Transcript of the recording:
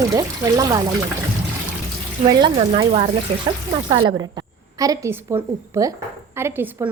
ഇത് വെള്ളം വാലാൻ വെക്കണം. വെള്ളം നന്നായി വാർന്ന ശേഷം മസാല പുരട്ടാം. 1/2 ടീസ്പൂൺ ഉപ്പ്, 1/2 ടീസ്പൂൺ.